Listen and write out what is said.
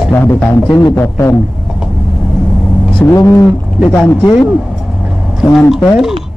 Setelah dikancing dipotong. Sebelum dikancing dengan pen.